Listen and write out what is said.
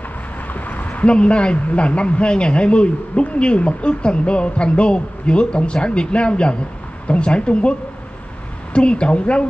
Năm nay là năm 2020, đúng như mật ước Thành Đô giữa Cộng sản Việt Nam và Cộng sản Trung Quốc. Trung Cộng ráo.